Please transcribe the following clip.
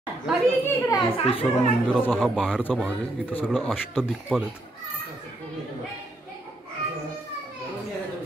गोपेश्वर मंदिराचा हा बाहेरचा भाग आहे. इथं सगळं अष्टदिक्पाल आहेत.